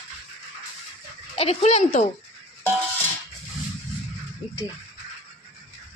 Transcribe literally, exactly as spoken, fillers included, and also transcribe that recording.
এটা খুলেন তো। এটা।